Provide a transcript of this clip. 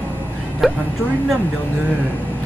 약간 쫄면 면을.